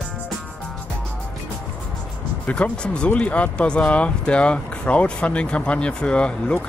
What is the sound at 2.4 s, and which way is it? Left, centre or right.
Speech, centre.